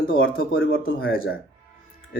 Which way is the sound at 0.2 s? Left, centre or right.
Left.